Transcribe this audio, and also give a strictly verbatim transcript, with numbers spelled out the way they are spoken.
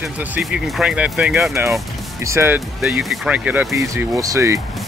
Let's see if you can crank that thing up now. You said that you could crank it up easy. We'll see.